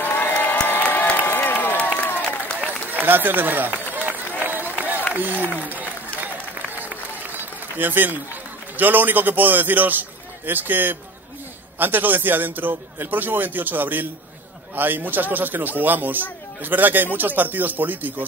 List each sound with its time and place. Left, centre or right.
0.0 s crowd: left
1.3 s a sound: left
2.0 s applause: left
2.6 s run: right
5.1 s speech: right
6.2 s a sound: right
8.7 s a man's voice: right